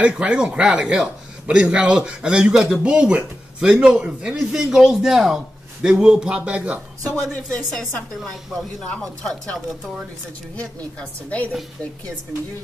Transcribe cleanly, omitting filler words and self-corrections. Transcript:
They cry, they gonna cry like hell. But they kind of, and then you got the bullwhip. So they know if anything goes down, they will pop back up. So what if they say something like, well, you know, I'm going to tell the authorities that you hit me because today the kids can use.